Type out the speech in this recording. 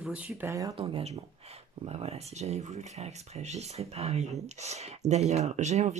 Niveau supérieur d'engagement. Bon bah voilà, si j'avais voulu le faire exprès, j'y serais pas arrivée. D'ailleurs, j'ai envie